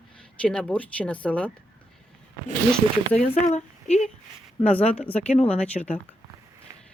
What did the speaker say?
Чи на борщ, чи на салат. Мішочок зав'язала і назад закинула на чердак.